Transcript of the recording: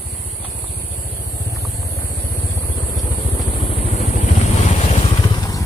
(no speech)